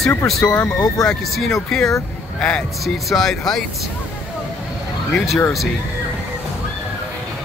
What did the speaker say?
Superstorm over at Casino Pier at Seaside Heights, New Jersey.